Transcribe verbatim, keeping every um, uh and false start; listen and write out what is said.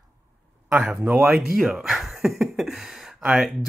I have no idea. I do.